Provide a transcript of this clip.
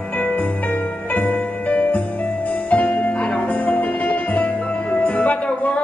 I don't know. But the world.